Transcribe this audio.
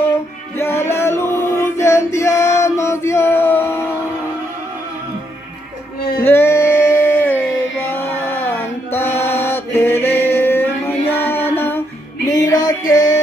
Ya la luz del día nos dio. Levántate de mañana, mira que.